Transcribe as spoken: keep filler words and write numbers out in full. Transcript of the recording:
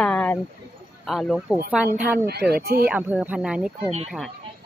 หลวงปู่ฟั่นท่านเกิดที่อำเภอพนานิคมค่ะ